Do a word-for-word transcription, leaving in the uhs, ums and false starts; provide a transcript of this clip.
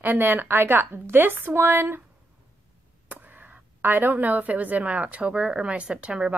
And then I got this one. I don't know if it was in my October or my September box.